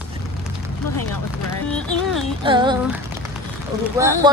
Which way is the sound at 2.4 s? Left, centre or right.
Centre.